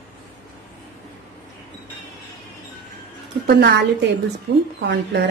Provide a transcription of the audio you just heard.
ഇപ്പോൾ 4 table spoon cornflour.